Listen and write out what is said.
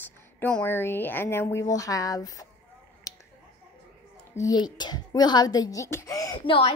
Don't worry. And then we will have yeet. We'll have the yeet. No, I